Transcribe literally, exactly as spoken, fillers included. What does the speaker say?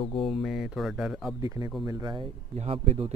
लोगों में थोड़ा डर अब दिखने को मिल रहा है। यहाँ पे दो।